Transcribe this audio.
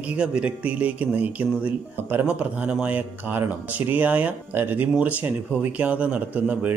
ലൈംഗിക വിരക്തിയിലേക്ക് നയിക്കുന്നതിൽ പരമപ്രധാനമായ കാരണം ശരിയായ രതിമൂർച്ച അനുഭവിക്കാതെ നടത്തുന്ന